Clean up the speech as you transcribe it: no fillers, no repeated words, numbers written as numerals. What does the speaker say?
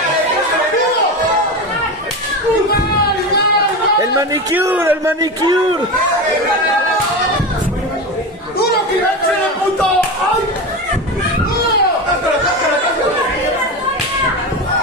El manicure, el manicure. ¡Duro, puto! ¡Ay!